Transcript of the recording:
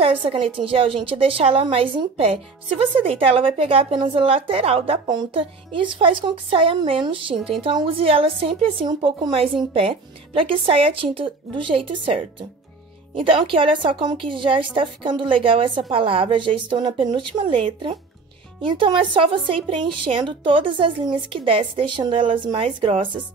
Essa caneta em gel, gente, é deixar ela mais em pé. Se você deitar, ela vai pegar apenas a lateral da ponta e isso faz com que saia menos tinta. Então, use ela sempre assim, um pouco mais em pé, para que saia a tinta do jeito certo. Então, aqui, olha só como que já está ficando legal essa palavra, já estou na penúltima letra. Então, é só você ir preenchendo todas as linhas que desce, deixando elas mais grossas.